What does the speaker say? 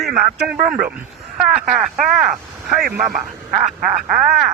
Matong brum brum. Ha ha ha! Hey mama! Ha ha ha!